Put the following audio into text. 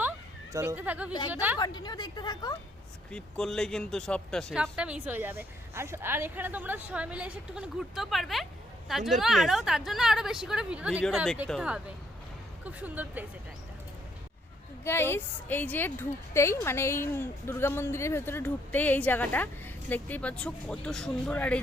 চলো। দেখতে থাকো ভিডিওটা, কন্টিনিউ দেখতে থাকো। স্ক্রিপ্ট করলেই কিন্তু সবটা শেষ, সবটা মিস হয়ে যাবে। আর আর এখানে তোমরা সবাই মিলে এসে একটুখানি ঘুরতেও পারবে, তার জন্য আরো বেশি করে ভিডিওটা দেখতে হবে। খুব সুন্দর প্লেস এটা একটা। গাইস, এই যে ঢুকতেই, মানে এই দুর্গা মন্দিরের ভেতরে ঢুকতেই এই জায়গাটা দেখতেই পাচ্ছ কত সুন্দর। আর এই